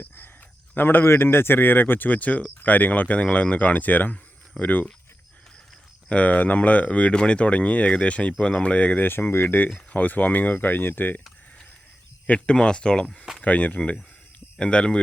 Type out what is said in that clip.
നമ്മുടെ വീടിന്റെ ചെറിയ ചെറിയ കൊച്ചു കൊച്ചു കാര്യങ്ങളൊക്കെ നിങ്ങളെ ഒന്ന് കാണിച്ചു തരാം. നമ്മൾ വീട് പണി തുടങ്ങി ഏകദേശം ഇപ്പോൾ നമ്മൾ ഏകദേശം വീട് ഹൗസ് വാമിംഗ് ഒക്കെ കഴിഞ്ഞിട്ട് 8 മാസത്തോളം കഴിഞ്ഞിട്ടുണ്ട്. എന്തായാലും.